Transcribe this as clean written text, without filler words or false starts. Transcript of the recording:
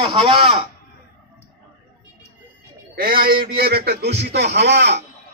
হাওয়া, এআইইউডিএফ একটা দূষিত হাওয়া।